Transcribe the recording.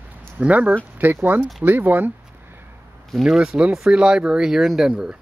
Remember, take one, leave one. The newest little free library here in Denver.